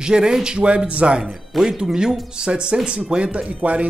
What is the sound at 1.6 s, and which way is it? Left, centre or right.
A man's voice, centre.